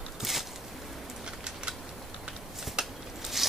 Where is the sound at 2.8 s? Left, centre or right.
Right.